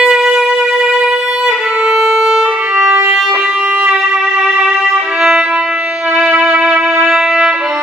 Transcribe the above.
(no speech)